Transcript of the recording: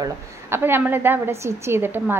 അപ്പോൾ നമ്മളിതാ ഇവിടെ സ്റ്റിച്ച് ചെയ്തിട്ട്.